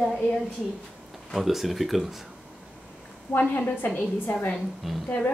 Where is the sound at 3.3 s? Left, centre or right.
Left.